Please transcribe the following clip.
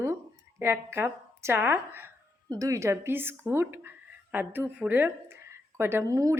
এক কাপ চা, দুইটা বিস্কুট আর দুপুরে কয়টা মুড়ি।